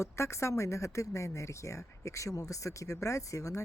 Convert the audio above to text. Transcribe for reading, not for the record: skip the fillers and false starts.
От так само і негативна енергія. Якщо ми високі вібрації, вона